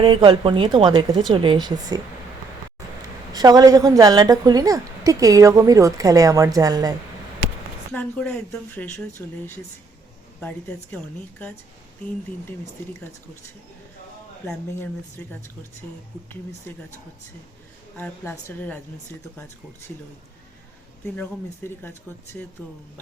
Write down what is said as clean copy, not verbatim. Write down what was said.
গল্প নিয়ে তোমাদের কাছে চলে এসেছি। সকালে যখন জানলাটা খুলি না, ঠিক এইরকমই রোদ খেলে আমার জানলায়। স্নান করে একদম ফ্রেশ হয়ে চলে এসেছি। বাড়িতে আজকে অনেক কাজ, তিনটে মিস্ত্রি কাজ করছে, প্লাম্বিংয়ের মিস্ত্রি কাজ করছে, পুট্টির মিস্ত্রি কাজ করছে, আর প্লাস্টারের রাজমিস্ত্রি তো কাজ করছিলই। তিন রকম মিস্ত্রি কাজ করছে। তো।